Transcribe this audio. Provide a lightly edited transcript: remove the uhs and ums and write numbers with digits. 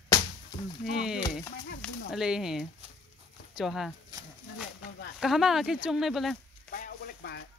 He. Ale he. Choha. Kaham khe choung nai bo le.